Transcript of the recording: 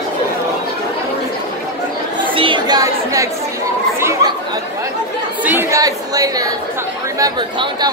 See you guys next. See you guys later. Remember, comment down.